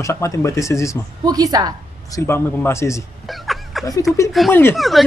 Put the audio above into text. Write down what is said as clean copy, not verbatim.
Chak maten m bwè te sezisman. Poukisa? Pou si l pa mwen pou m pa sezi. Epi tou pou mwen l ye.